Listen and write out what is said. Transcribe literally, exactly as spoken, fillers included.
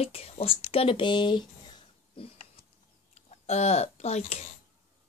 What's gonna be uh like.